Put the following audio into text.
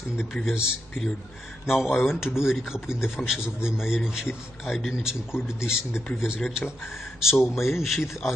In the previous period. Now I want to do a recap in the functions of the myelin sheath. I didn't include this in the previous lecture. So myelin sheath are